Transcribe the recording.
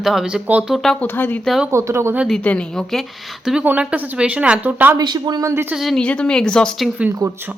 হবে যে কতটা কোথায় দিতে হবে, কতটা কোথায় দিতে নেই। ওকে, তুমি কোনো একটা সিচুয়েশনে এতটা বেশি পরিমাণ দিচ্ছ যে নিজে তুমি এক্সস্টিং ফিল করছো।